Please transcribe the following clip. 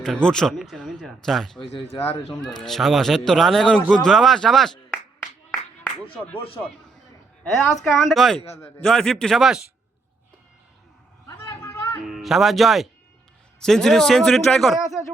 Good shot. 4। হইছে হইছে, আরে সুন্দর। সাবাস, এত রান এখন, গুড, সাবাস সাবাস। Good shot, good shot. এ আজকে জয়, জয় 50, সাবাস সাবাস জয়। Century, century try কর।